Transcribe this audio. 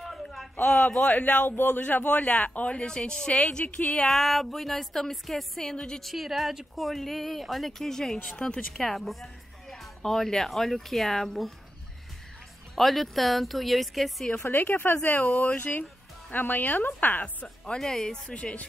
Ó, vou olhar o bolo, já vou olhar. Olha, gente, cheio de quiabo e nós estamos esquecendo de tirar, de colher. Olha aqui, gente, tanto de quiabo. Olha, olha o quiabo. Olha o tanto, e eu esqueci. Eu falei que ia fazer hoje, amanhã não passa. Olha isso, gente.